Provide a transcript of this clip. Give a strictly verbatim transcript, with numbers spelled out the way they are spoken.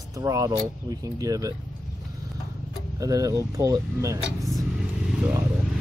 Throttle we can give it, and then it will pull it max throttle.